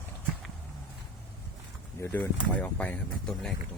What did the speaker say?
เดี๋ยวเดินถอยออกไปนะครับต้นแรกอยู่ตรง